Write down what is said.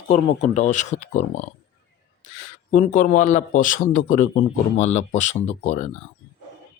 কর্ম, কোনটা অসৎ কর্ম, কোন কর্ম আল্লাহ পছন্দ করে, কোন কর্ম আল্লাহ পছন্দ করে না।